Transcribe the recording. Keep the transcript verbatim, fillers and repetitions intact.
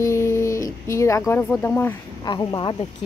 E, e agora eu vou dar uma arrumada aqui.